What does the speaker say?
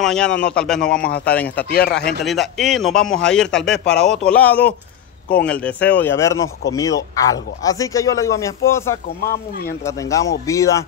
Mañana no, tal vez no vamos a estar en esta tierra, gente linda, y nos vamos a ir tal vez para otro lado con el deseo de habernos comido algo. Así que yo le digo a mi esposa, comamos mientras tengamos vida.